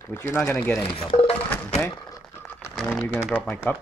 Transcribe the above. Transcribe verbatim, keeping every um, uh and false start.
Which you're not gonna get any bubbles, okay? And you're gonna drop my cup.